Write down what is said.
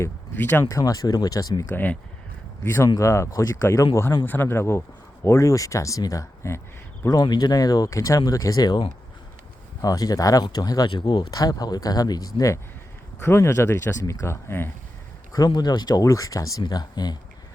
위장 평화쇼 이런 거 있지 않습니까? 예. 위선가 거짓가 이런 거 하는 사람들하고 어울리고 싶지 않습니다. 예. 물론 민주당에도 괜찮은 분도 계세요. 진짜 나라 걱정해가지고 타협하고 이렇게 하는 사람도 있는데 그런 여자들 있지 않습니까? 예. 그런 분들하고 진짜 어울리고 싶지 않습니다. 예.